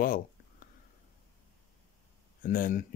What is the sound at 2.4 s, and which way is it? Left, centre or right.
Speech, left.